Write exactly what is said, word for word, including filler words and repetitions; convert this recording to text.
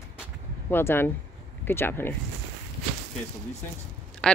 Well done. Good job, honey. Okay, so these things? I